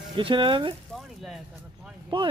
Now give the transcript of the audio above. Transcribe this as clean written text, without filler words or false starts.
کچھ نہ نے؟ پانی لایا کرنا، پانی۔